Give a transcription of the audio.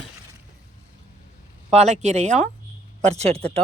பாலக்கீரையும் பறித்து எடுத்துட்டோம்.